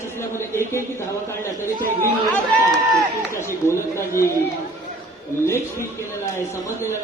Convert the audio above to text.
असल्यामुळे एक एक धावा काढल्या तरी ते विन होऊ शकतात. उत्कृष्ट अशी गोलंदाजी, लेग स्पिन केलेला आहे, समजलेला.